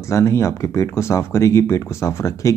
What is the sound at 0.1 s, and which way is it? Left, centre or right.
Speech, left.